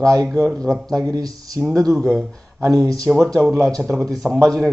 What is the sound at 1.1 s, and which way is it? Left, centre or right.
Speech, right.